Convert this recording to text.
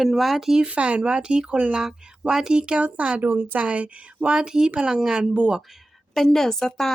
เป็นว่าที่แฟนว่าที่คนรัก ว่าที่แก้วตาดวงใจ ว่าที่พลังงานบวก เป็นเดอะสตาร์